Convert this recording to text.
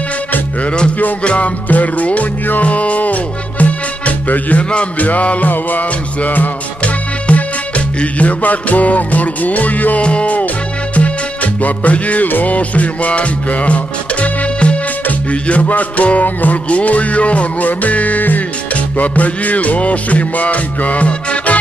Eres de un gran terruño, te llenan de alabanza y lleva con orgullo tu apellido Simanca. Y lleva con orgullo, Noemí, tu apellido Simanca.